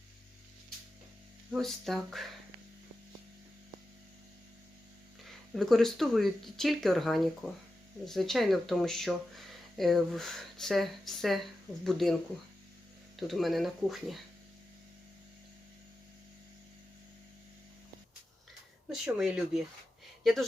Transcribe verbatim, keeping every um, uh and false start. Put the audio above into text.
Ось так. Використовую тільки органіку. Звичайно, тому що це все в будинку. Тут у мене на кухні. Ну що, мої любі, я дуже